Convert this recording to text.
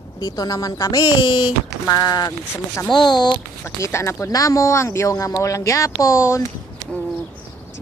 Dito naman kami magsamok-samok. Pakita na pod namo ang view nga mao lang gyapon.